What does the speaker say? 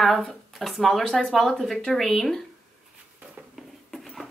I have a smaller size wallet, the Victorine.